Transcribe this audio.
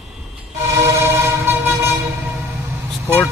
School.